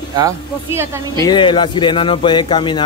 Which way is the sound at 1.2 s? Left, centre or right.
Centre.